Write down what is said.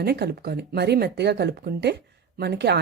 కలుపుకోవాలి. మరీ మెత్తగా కలుపుకుంటే మనకి.